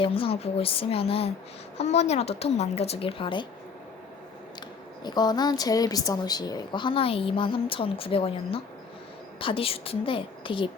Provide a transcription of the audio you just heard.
영상을 보고 있으면은 한 번이라도 톡 남겨주길 바래. 이거는 제일 비싼 옷이에요. 이거 하나에 23,900원이었나? 바디슈트인데 되게.